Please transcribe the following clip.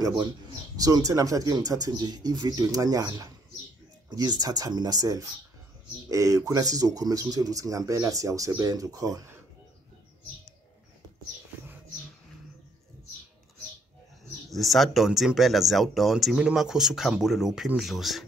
Uyabona? So ngithe namhlanje ke ngithathe nje ivideo encanyana ngizithatha mina self. Khona sizokhombisa umsebenzi ukuthi ngempela siyawusebenza ukhona. Zisadonsa impela, ziyawudonsa. Imina uMakhosi uKhambule lo uphimdlozi.